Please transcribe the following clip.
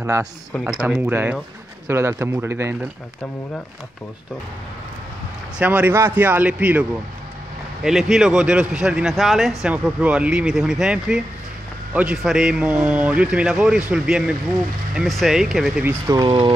Class Altamura, solo ad Altamura li vendono. Altamura, a posto. Siamo arrivati all'epilogo. È l'epilogo dello speciale di Natale, siamo proprio al limite con i tempi. Oggi faremo gli ultimi lavori sul BMW M6 che avete visto.